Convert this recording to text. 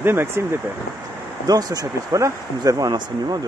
Des Maximes des Pères. Dans ce chapitre-là, nous avons un enseignement de